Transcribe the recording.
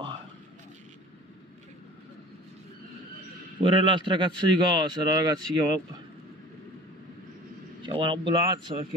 Pure l'altra cazzo di cosa, ragazzi, chiamo un'ambulanza perché.